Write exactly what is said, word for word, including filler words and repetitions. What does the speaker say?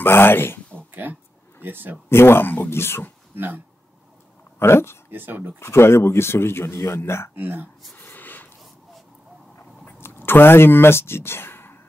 Mbale. Okay. Yes, sir. Ne wa Bugisu. Naam. Alright? Yes, sir, doctor. Tutwale Bugisu region yonna. Naam. Twali mu masjid.